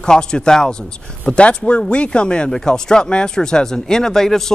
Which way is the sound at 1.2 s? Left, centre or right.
Left.